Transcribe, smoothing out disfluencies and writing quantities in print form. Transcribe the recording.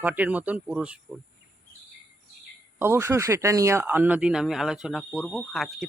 ঘটের মতন পুরুষ ফুল। অবশ্য সেটা নিয়ে অন্যদিন আমি আলোচনা করব। আজকে।